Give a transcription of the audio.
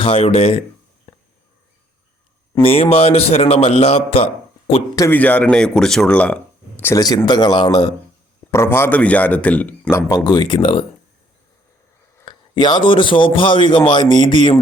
യുടെ നിയമാനുസരണമല്ലാത്ത കുറ്റവിചാരണയെക്കുറിച്ചുള്ള ചില ചിന്തകളാണ് പ്രഭാത വിചാരത്തിൽ നാം പങ്കുവയ്ക്കുന്നത്. യാതൊരു സ്വാഭാവികമായ നീതിയും